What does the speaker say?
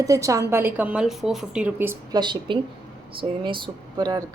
அடுத்து சாந்த்பாலி கம்மல், 450 rupees plus shipping. So இதுவுமே சூப்பராக இருக்குது.